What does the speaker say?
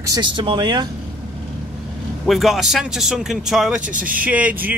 System on here. We've got a centre sunken toilet. It's a Shades